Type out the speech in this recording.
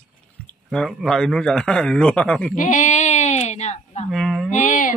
Los ib hnub tsam luag.